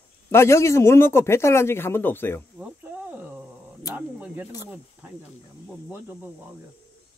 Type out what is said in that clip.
나 여기서 물 먹고 배탈 난 적이 한 번도 없어요. 없어. 나는 뭐 얘들 뭐 판장이야. 뭐도 뭐 하고.